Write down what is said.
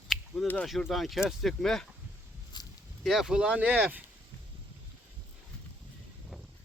Bunu da şuradan kestik mi? F ulan F.